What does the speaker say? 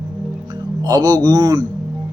অবগুণ।